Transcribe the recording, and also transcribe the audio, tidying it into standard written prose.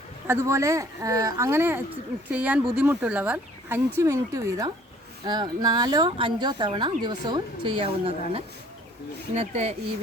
അതുപോലെ അങ്ങനെ ചെയ്യാൻ ബുദ്ധിമുട്ടുള്ളവർ 5 മിനിറ്റ് വീതം നാലോ അഞ്ചോ തവണ ദിവസവും ചെയ്യാവുന്നതാണ്. ഇന്നത്തെ ഈ